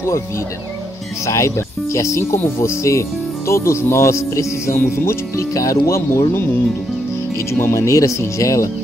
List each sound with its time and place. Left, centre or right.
1.2 s speech: left
5.5 s speech: left
7.5 s speech: left